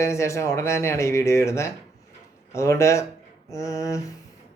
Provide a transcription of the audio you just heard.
ശേഷം ഉടനെ തന്നെയാണ് ഈ വീഡിയോ ഇടുന്നത്. അതുകൊണ്ട്.